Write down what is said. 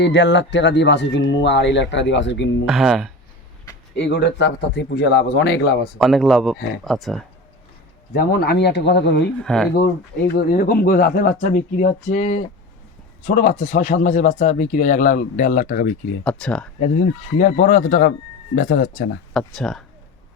1.5 লাখ টাকা দিয়ে বাছুর কিনবো, 2.5 লাখ টাকা দিয়ে বাছুর কিনবো। এই গরুটার তার থেকে পুষে লাভ আছে, অনেক লাভ আছে। অনেক লাভ। হ্যাঁ। আচ্ছা। যেমন আমি একটা কথা কই, এই গরু এরকম জাতের বাচ্চা বিক্রি হচ্ছে, ছোট বাচ্চা 6-7 মাসের বাচ্চা বিক্রি হয় 1 লাখ 1.5 লাখ টাকা বিক্রি হয়। এতদিন খিলার পরও এত টাকা বেচা যাচ্ছে না। আচ্ছা।